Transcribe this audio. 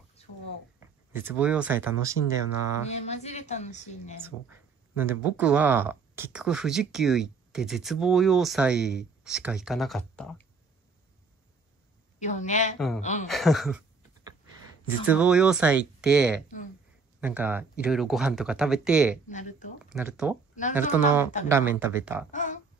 そう。絶望要塞楽しいんだよな。ね、マジで楽しいね。そう。なんで僕は結局富士急行って絶望要塞しか行かなかった。よね。うん。うん。絶望要塞行って、なんかいろいろご飯とか食べて、ナルト。ナルトナルトのラーメン食べた。うん。